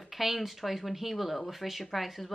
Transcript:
Kane's toys when he were little were Fisher Price as well.